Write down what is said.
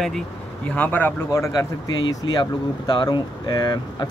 जी। यहाँ पर आप लोग ऑर्डर कर सकते हैं, इसलिए आप लोगों को बता रहा हूँ।